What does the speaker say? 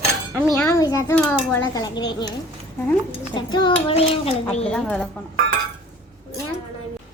அம்மி, ஏன் சத்து மாவு போல கலக்குறீங்க? சத்து மாவு போல ஏன் கலக்குறீங்க? அப்படிதான் கலக்கணும். ஏன்?